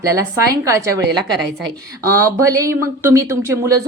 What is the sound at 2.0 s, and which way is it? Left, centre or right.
A woman's voice, centre.